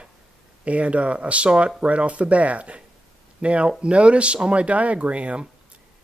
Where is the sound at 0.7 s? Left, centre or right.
Right.